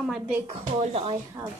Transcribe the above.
My big haul that I have.